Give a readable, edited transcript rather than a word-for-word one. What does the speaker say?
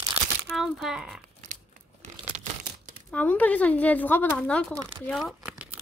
다음 팩. 남은 팩에서 이제 누가 봐도 안 나올 것 같고요.